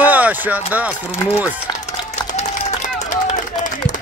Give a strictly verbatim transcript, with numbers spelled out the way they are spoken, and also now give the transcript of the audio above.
Așa, da, frumos.